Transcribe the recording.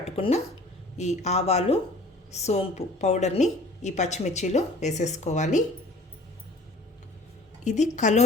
పట్టుకున్న ఈ ఆవాలు సోంపు పౌడర్ని ఈ పచ్చిమిర్చిలో వేసేసుకోవాలి. ఇది.